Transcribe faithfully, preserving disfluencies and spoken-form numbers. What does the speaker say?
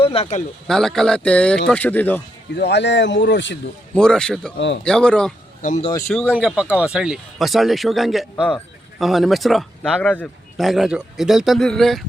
ನಾಲ್ಕಲ್ಲು. ನಾಲ್ಕಲ್ಲ ಐತೆ. ಎಷ್ಟು ವರ್ಷದ್ದು ಇದು? ಇದು ಆಲೆ ಮೂರು ವರ್ಷದ್ದು. ಮೂರು ವರ್ಷದ್ದು. ಹ್ಮ್. ಯಾವೂರು? ನಮ್ದು ಶಿವಗಂಗೆ ಪಕ್ಕ ಹೊಸಳ್ಳಿ. ಹೊಸಳ್ಳಿ ಶಿವಗಂಗೆ. ಹಾಂ. ಹಾಂ, ನಿಮ್ಮ ಹೆಸರು? ನಾಗರಾಜು. ನಾಗರಾಜು. ಇದೆಲ್ಲಿ ತಂದಿದ್ರಿ?